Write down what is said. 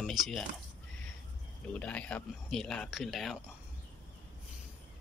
ไม่เชื่อ ดูได้ครับ นี่รากขึ้นแล้ว